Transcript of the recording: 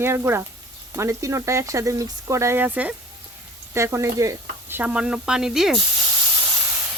ধনিয়ার গুঁড়া, মানে তিনোটা একসাথে মিক্স করাই আছে। তো এখন এই যে সামান্য পানি দিয়ে।